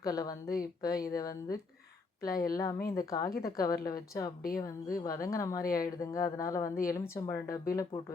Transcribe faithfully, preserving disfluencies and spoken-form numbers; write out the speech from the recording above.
வந்து இப்போ இதை வந்து எல்லாமே இந்த காகித கவரில் வச்சு அப்படியே வந்து வதங்கின மாதிரி ஆகிடுதுங்க. அதனால் வந்து எலுமிச்சம்பழம் டப்பியில் போட்டு.